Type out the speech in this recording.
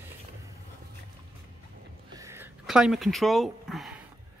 Climate control,